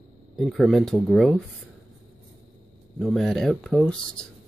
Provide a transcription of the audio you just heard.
Incremental Growth, Nomad Outpost.